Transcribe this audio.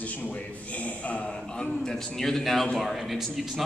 Wave that's near the Now Bar, and it's not.